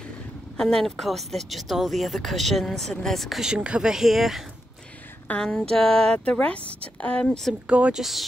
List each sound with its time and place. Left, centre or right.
0.6 s speech: centre
3.3 s speech: centre
3.9 s speech: centre
5.3 s speech: left
5.8 s speech: centre
7.2 s speech: centre
7.6 s speech: right
7.9 s speech: centre